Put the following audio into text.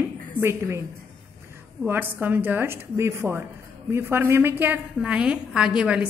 Between. Words come just before. Before में हमें क्या करना है? आगे वाली।